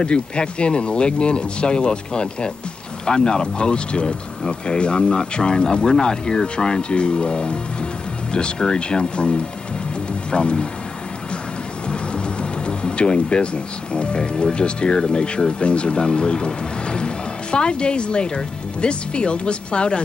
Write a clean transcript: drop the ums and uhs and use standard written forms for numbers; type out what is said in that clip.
Do pectin and lignin and cellulose content. I'm not opposed to it, okay? I'm not trying, we're not here trying to discourage him from doing business, okay? We're just here to make sure things are done legally. 5 days later, this field was plowed under.